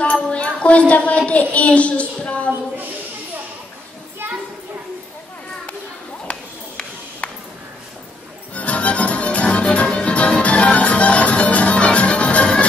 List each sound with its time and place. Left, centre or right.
0.0 s a woman's voice: left
8.5 s music: left